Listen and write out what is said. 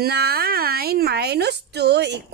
9 minus 2.